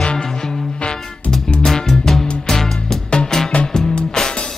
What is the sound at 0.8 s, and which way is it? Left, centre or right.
Music, left.